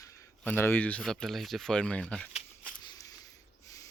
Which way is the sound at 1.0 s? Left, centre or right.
Centre.